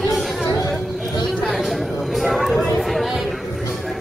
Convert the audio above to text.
Really tired.